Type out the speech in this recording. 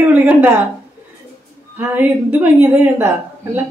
കണ്ട, ആ എന്ത് ഭംഗിയതേ കണ്ട, നല്ല.